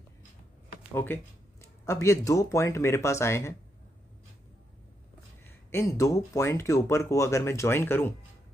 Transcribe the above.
Okay, अब ये दो पॉइंट मेरे पास आए हैं। इन दो पॉइंट के ऊपर को अगर मैं ज्वाइन करूं।